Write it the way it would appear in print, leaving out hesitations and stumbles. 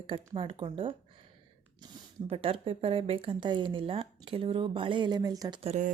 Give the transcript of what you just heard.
Cut ಮಾಡಿಕೊಂಡು, butter ಪೇಪರೇ ಬೇಕಂತ ಏನಿಲ್ಲ, ಕೆಲವರು ಬಾಳೆ ಎಲೆ ಮೇಲೆ ತಟ್ತಾರೆ.